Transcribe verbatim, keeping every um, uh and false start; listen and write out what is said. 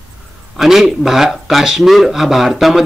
आणि भा काश्मीर हा भारतामध्ये.